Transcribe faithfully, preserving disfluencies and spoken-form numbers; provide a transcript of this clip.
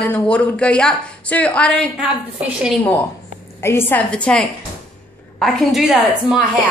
And the water would go yuck. So I don't have the fish anymore. I just have the tank. I can do that. It's my house.